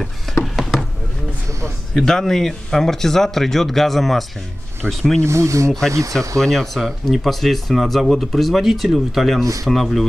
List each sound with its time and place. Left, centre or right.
0.3 s a sound: centre
2.0 s speech: centre
5.2 s speech: right
5.7 s speech: centre